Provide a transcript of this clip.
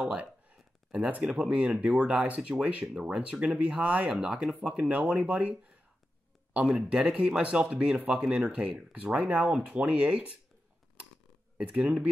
LA. And that's going to put me in a do or die situation. The rents are going to be high. I'm not going to fucking know anybody. I'm going to dedicate myself to being a fucking entertainer. Because right now I'm 28. It's getting to be